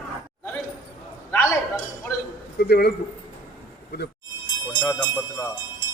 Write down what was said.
కొండా దంపతుల.